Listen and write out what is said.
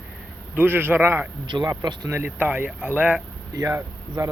Дуже жара, бджола просто не літає, але я зараз.